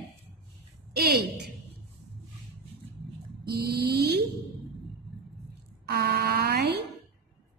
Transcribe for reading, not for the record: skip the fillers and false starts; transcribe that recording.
8. E I.